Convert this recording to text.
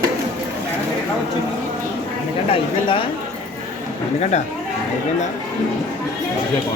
ఎందుకంటే అయిపోయిందా? ఎందుకంటే అయిపోయిందా?